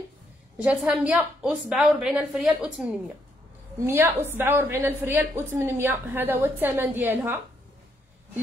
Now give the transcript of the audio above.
جاتها 147 الف ريال و800، 147 الف ريال و800، هذا هو الثمن ديالها.